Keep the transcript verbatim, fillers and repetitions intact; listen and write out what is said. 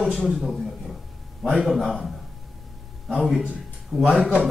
채워진다고 생각해봐. Y값 나와 안 나와? 나오겠지. 그럼 Y값.